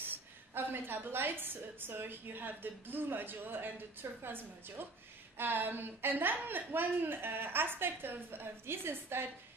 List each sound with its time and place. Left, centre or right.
0.6 s a woman's voice: right